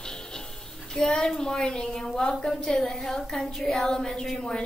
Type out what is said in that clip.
Good morning and welcome to the Hill Country Elementary Morning.